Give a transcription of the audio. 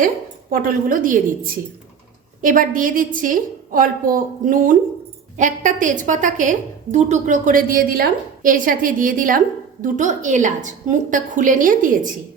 পটলগুলো দিয়ে দিচ্ছি। এবার দিয়ে দিচ্ছি অল্প নুন। একটা তেজপাতাকে দু টুকরো করে দিয়ে দিলাম। এর সাথে দিয়ে দিলাম দুটো এলাচ, মুখটা খুলে নিয়ে দিয়েছি।